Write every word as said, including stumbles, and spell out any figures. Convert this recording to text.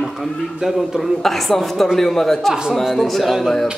دابا نطلعوا أحسن فطور اليوم غتشوفوا معنا ان شاء الله يا رب.